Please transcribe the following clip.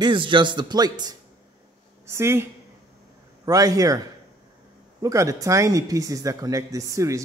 This is just the plate. See? Right here. Look at the tiny pieces that connect this series.